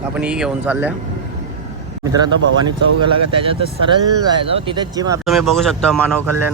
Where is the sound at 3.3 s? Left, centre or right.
Centre.